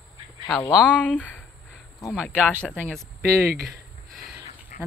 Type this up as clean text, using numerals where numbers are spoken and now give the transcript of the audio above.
How long? Oh my gosh, that thing is big. And